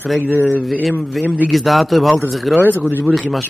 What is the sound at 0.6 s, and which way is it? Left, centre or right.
Speech, centre.